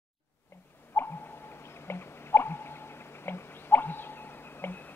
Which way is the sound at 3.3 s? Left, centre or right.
Left.